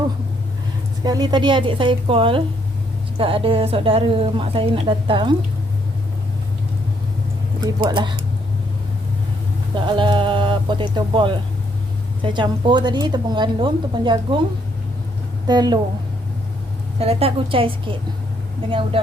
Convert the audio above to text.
Sekali tadi adik saya call, cakap ada saudara mak saya nak datang. Jadi buatlah ala potato ball. Saya campur tadi tepung gandum, tepung jagung, telur. Saya letak kucai sikit dengan udang.